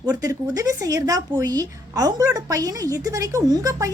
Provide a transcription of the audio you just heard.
ஒருத்தருக்கு உதவி செய்யறதா போய் அவங்களோட பையனை எது வரைக்கும் உங்க பையன்.